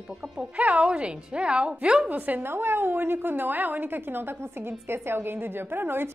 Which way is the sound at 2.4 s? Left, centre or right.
Right.